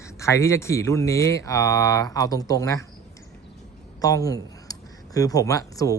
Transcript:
ใครที่จะขี่รุ่นนี้เอาตรงๆนะ ต้อง คือผมอะสูง